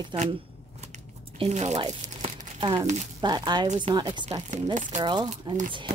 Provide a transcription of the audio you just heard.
Them in real life. But I was not expecting this girl until